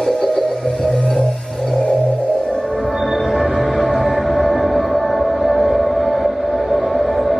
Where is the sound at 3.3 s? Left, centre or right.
Centre.